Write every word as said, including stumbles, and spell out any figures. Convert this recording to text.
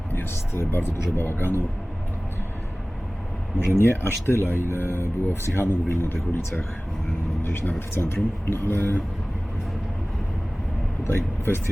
Jest bardzo dużo bałaganu. Może nie aż tyle, ile było w Sihanoukville na tych ulicach, e, gdzieś nawet w centrum, no ale tutaj kwestia.